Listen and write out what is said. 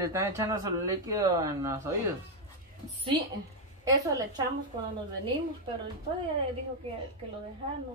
Le están echando su líquido en los oídos. Sí, eso le echamos cuando nos venimos, pero después ella dijo que lo dejara.